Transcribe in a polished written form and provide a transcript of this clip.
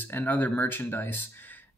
and other merchandise.